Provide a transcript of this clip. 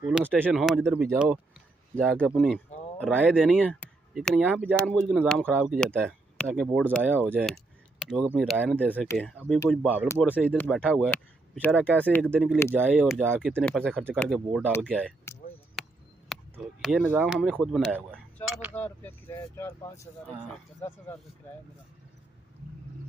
Polling station हो, जिधर भी जाओ, जाके अपनी राय देनी है। लेकिन यहाँ पे जानबूझ के निज़ाम ख़राब किया जाता है ताकि वोट ज़ाया हो जाए, लोग अपनी राय न दे सके। अभी कोई बहावलपुर से इधर बैठा हुआ है बेचारा, कैसे एक दिन के लिए जाए और जाके इतने पैसे खर्च करके वोट डाल के आए। तो ये निज़ाम हमने खुद बनाया हुआ है। 4000 रुपया किराया, 4-5 हज़ार, 10,000 रुपया किराया मेरा।